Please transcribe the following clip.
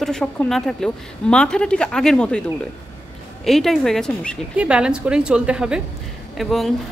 সক্ষম না থাকলেও মাথাটা ঠিক আগের মতোই দৌড়য়। এইটাই হয়ে গেছে মুশকিল। কি ব্যালেন্স করেই চলতে হবে এবং।